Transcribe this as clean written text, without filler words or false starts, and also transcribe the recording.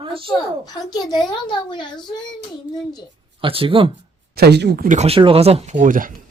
아, 싫어. 밖에 내려다보자. 선생님이 있는지. 아, 지금? 자, 이제 우리 거실로 가서 보고 오자.